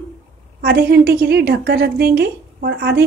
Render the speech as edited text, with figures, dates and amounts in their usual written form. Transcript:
आधे घंटे के लिए ढककर रख देंगे और आधे